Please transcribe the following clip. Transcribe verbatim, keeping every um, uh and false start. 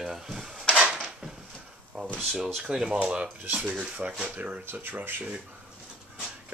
Uh, all the sills, cleaned them all up. Just figured, fuck it, they were in such rough shape.